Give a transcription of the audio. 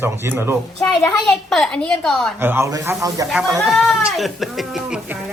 สองชิ้นเหรอลูก ใช่เดี๋ยวให้ยายเปิดอันนี้กันก่อน เออเอาเลยครับ เอาอยากทำอะไรก็ เปิดเลย อ้าวตาย